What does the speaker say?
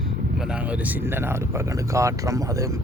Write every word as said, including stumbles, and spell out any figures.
இப்போ நாங்கள் ஒரு சின்ன நான் ஒரு பக்கம் காட்டுறோம். அது.